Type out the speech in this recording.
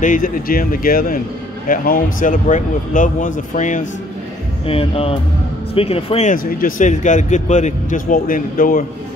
Days at the gym together and at home celebrating with loved ones and friends. And speaking of friends, he just said he's got a good buddy just walked in the door.